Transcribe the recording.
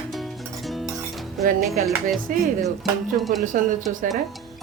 ఇవన్నీ కలిపేసి ఇది కొంచెం పులుసు ఉందో చూసారా.